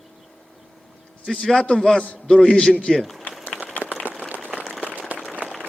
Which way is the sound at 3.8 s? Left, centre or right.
Left.